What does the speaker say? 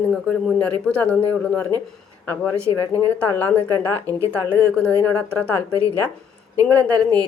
നിങ്ങൾക്കൊരു മുന്നറിയിപ്പ് തന്നേ ഉള്ളൂ എന്ന് പറഞ്ഞ്. അപ്പോൾ പറയും, ശിവേട്ടൻ ഇങ്ങനെ തള്ളാൻ നിൽക്കണ്ട, എനിക്ക് തള്ളു കേൾക്കുന്നതിനോട് അത്ര താല്പര്യമില്ല, നിങ്ങളെന്തായാലും.